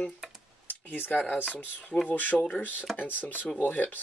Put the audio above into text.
He's got some swivel shoulders and some swivel hips.